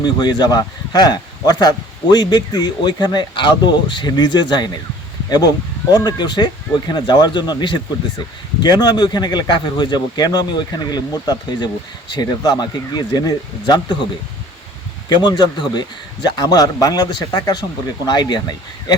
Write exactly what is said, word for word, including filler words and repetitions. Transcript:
হয়ে যাওয়া, হ্যাঁ, অর্থাৎ ওই ব্যক্তি ওইখানে আদৌ সে নিজে যায় নাই এবং অন্য কেউ সে ওইখানে যাওয়ার জন্য নিষেধ করতেছে। কেন আমি ওইখানে গেলে কাফের হয়ে যাব, কেন আমি ওইখানে গেলে মোরতাদ হয়ে যাব, সেটা তো আমাকে গিয়ে জেনে জানতে হবে। কেমন জানতে হবে যে আমার বাংলাদেশের টাকা সম্পর্কে কোনো আইডিয়া নাই।